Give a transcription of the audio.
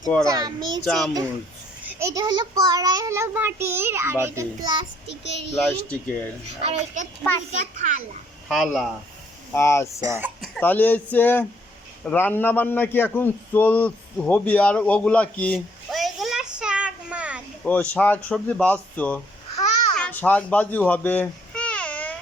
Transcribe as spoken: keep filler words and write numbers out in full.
কড়াই, চামচ, চামচ। এটা হলো কড়াই, হলো মাটির, আর এটা বাটি। প্লাস্টিকের, প্লাস্টিকের, আর এটা দুইটা থালা। থালা। আচ্ছা, তাহলে হচ্ছে রান্না বান্না কি এখন চল হবি? আর ওগুলা কি? ওইগুলা শাক মাগ। ও, শাক সবজি ভাজছো? হ্যাঁ। শাক ভাজিও হবে। হ্যাঁ।